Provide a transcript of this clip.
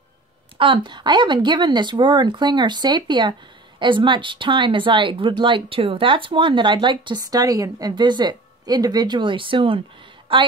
I haven't given this Rohrer and Klingner sepia as much time as I would like to. That's one that I'd like to study and visit individually soon.